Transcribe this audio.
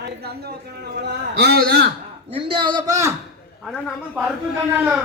ಹೌದಾ? ನಿಮ್ದು ಯಾವ್ದಪ್ಪ? ಅಣ್ಣ, ನಮ್ಮ ಬರ್ಬೇಕು ಅಣ್ಣ.